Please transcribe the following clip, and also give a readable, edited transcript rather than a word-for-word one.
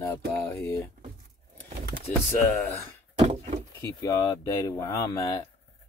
Up out here. Just keep y'all updated where I'm at.